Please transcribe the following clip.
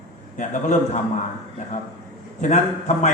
เนี่ยเราก็เริ่มทำมานะครับ ฉะนั้นทำไม